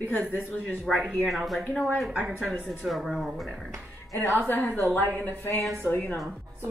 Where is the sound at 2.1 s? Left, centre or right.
Right.